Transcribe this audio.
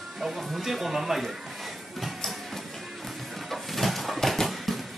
無抵抗なんないで。